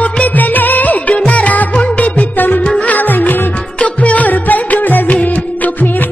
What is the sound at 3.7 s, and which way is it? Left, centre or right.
Music, left.